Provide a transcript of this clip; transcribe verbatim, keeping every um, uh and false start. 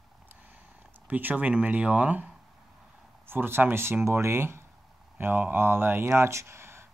Pičovin milion, furt sami symboly, jo, ale jinak.